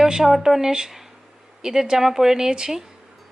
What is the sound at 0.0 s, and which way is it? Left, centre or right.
Speech, centre.